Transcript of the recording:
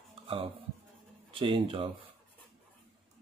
Of change of.